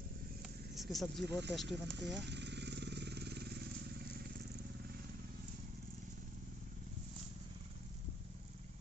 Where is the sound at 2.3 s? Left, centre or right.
Right.